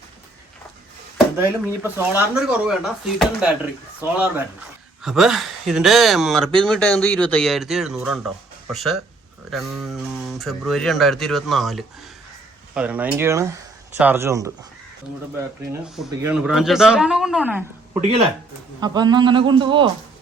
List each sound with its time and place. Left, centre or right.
1.5 s a man's voice: centre
16.0 s speech: centre
18.8 s a man's voice: centre